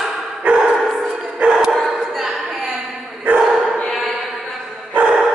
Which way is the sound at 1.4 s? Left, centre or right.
Centre.